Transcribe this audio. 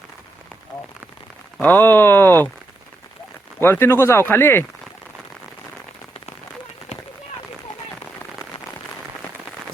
हो, वरती नको जाऊ, खाली ये.